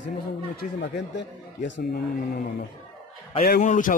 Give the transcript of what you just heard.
Hicimos muchísima gente y es un honor. ¿Hay algunos luchadores?